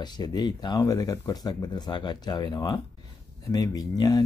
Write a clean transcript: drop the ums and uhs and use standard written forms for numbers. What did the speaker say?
අවශ්‍ය දේ ඉතාම වැදගත් කොටසක් මෙතන සාකච්ඡා වෙනවා. දැන් මේ විඥානය.